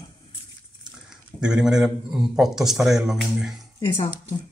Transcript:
Deve rimanere un po' tostarello, quindi. Esatto.